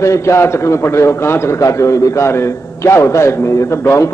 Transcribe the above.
क्या चक्कर में पड़ रहे हो, कहाँ चक्कर काट रहे हो, ये बेकार है, क्या होता है इसमें, ये सब ढोंग।